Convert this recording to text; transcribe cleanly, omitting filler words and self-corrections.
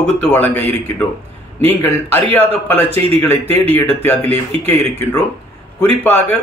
தொகுத்து வழங்க இருக்கின்றோம். நீங்கள் அறியாத பல செய்திகளை தேடி எடுத்து அதிலே வைக்க இருக்கின்றோம். குறிப்பாக